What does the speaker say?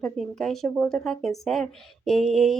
হঠাৎ ইনকা এসে বলতে থাকে, স্যার, এই এই।